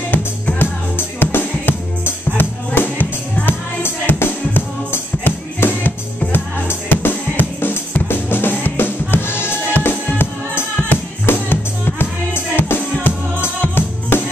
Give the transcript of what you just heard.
God will make a way. I know way. I expect a miracle every day. God will make a way. I know way. I expect a miracle. I expect a miracle.